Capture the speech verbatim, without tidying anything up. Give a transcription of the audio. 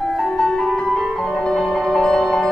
(no speech)